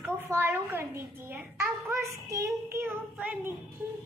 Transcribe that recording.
को फॉलो कर दीजिए। आपको स्क्रीन के ऊपर दिखी।